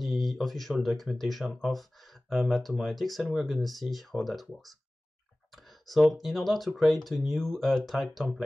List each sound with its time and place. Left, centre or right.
0.0 s speech: centre